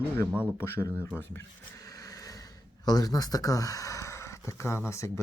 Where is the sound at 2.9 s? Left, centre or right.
Left.